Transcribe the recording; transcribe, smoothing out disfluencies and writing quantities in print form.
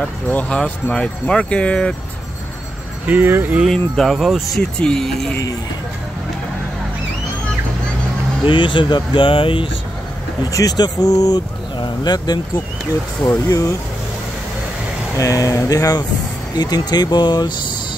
At Roxas Night Market here in Davao City. Do you see that, guys? You choose the food and let them cook it for you. And they have eating tables.